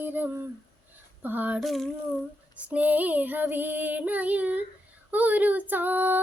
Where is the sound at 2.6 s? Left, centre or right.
Centre.